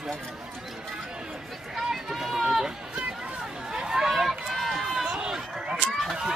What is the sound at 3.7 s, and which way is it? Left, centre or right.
Chatter, centre.